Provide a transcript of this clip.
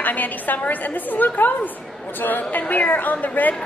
I'm Andy Summers, and this is Luke Combs. What's up? And we are on the red